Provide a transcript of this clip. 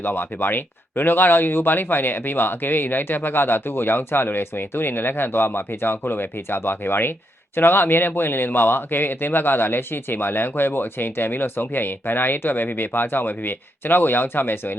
သွားမှာဖြစ်ပါတယ်။ဘရူနိုကတော့ Europa League Final အပြီးမှာအကယ်၍ United ဘက်ကသာသူ့ကိုရောင်းချလိုတယ်ဆိုရင်သူ့အနေနဲ့လက်ခံသွားမှာဖြစ်ကြောင်းအခုလိုပဲဖြေကြားသွားခဲ့ပါတယ်။ကျွန်တော်ကအမြဲတမ်းပွင့်လင်းလင်းသမားပါ။အကယ်၍အသင်းဘက်ကသာလက်ရှိအချိန်မှာလမ်းခွဲဖို့အချိန်တန်ပြီးလို့ဆုံးဖြတ်ရင်ဘဏ္ဍာရေးအတွက်ပဲဖြစ်ဖြစ်ဘာကြောင့်ပဲဖြစ်ဖြစ်ကျွန်တော်ကိုရောင်းချမယ်ဆိုရင်